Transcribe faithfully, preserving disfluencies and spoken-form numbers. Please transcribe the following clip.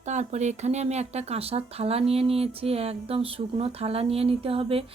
তারপরে এখানে আমি একটা কাঁসার থালা নিয়ে নিয়েছি, একদম শুকনো থালা নিয়ে নিতে হবে।